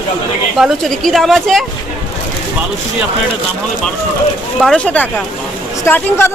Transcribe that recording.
বালুচুরি কি দাম আছে? বালুচুরি আপনার একটা দাম হবে 1200 টাকা। 1200 টাকা। স্টার্টিং কত?